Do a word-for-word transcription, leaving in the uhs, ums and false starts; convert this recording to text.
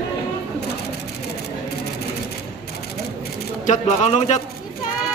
Cat belakang dong, Cat.